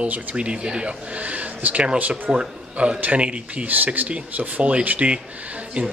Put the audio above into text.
Or 3D video. This camera will support 1080p 60, so full HD in